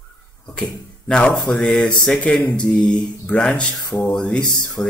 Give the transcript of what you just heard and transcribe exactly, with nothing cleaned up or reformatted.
Okay, now for the second uh, branch for this, for the